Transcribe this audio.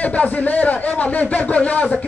Brasileira é uma lei vergonhosa que